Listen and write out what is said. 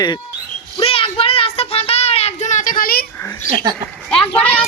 পুরো একবারে রাস্তা ফাঁকা আর একজন আছে খালি। একবারে।